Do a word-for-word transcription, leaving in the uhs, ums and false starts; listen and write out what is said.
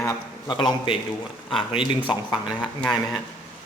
นะครับ แล้วก็ลองเบรกดู อ่าตอนนี้ดึงสองฝั่งนะฮะง่ายไหมฮะ